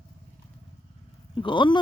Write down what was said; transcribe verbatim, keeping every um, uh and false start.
그러니까 어느.